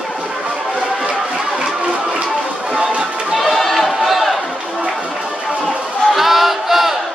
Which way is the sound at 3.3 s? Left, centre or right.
Centre.